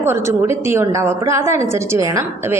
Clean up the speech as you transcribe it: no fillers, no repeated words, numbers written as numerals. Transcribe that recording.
കുറച്ചും കൂടി തീ ഉണ്ടാവും. അപ്പോൾ അതനുസരിച്ച് വേണം.